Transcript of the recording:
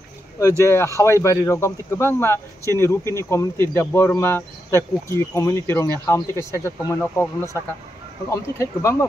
Je Hawaibari rok omtwi kwbangma chini Rupini community, Debbarma tei Kuki community rokni ha omtwi khe sekjak tongmani o kok rokno saka. Omtwi khai kwbangma.